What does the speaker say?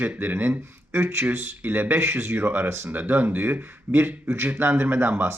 Ücretlerinin 300 ile 500 euro arasında döndüğü bir ücretlendirmeden bahsediyoruz.